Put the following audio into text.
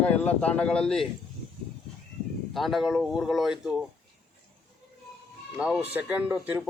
ಎಲ್ಲ ತಾಂಡಗಳಲ್ಲಿ, ತಾಂಡಗಳು, ಊರುಗಳು ಆಯಿತು. ನಾವು ಸೆಕೆಂಡು ತಿರುಪತಿ.